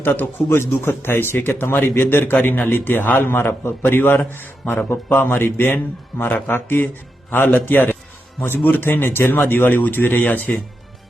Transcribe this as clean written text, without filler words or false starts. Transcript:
તો ખૂબ જ દુઃખદ થાય છે કે તમારી બેદરકારીના લીધે હાલ મારા પરિવાર, મારા પપ્પા, મારી બેન, મારા કાકી હાલ અત્યારે મજબૂર થઈને જેલમાં દિવાળી ઉજવી રહ્યા છે.